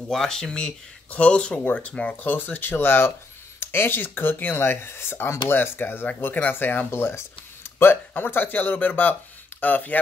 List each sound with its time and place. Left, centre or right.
0.1 s speech: centre
1.1 s speech: left
1.6 s speech: left
6.9 s speech: left
7.8 s speech: left